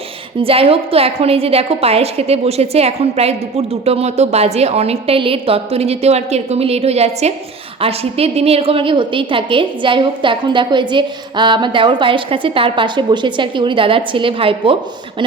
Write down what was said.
যাই হোক, তো এখন এই যে দেখো পায়েস খেতে বসেছে। এখন প্রায় দুপুর 2টো মতো বাজে, অনেকটাই লেট। তত্ত্ব নিয়ে যেতেও আর কি এরকমই লেট হয়ে যাচ্ছে, আর শীতের দিনে এরকম আর কি হতেই থাকে। যাই হোক, তো এখন দেখো এই যে আমার দেওর পায়েস খাচ্ছে, তার পাশে বসেছে আর কি ওরই দাদার ছেলে ভাইপো, মানে।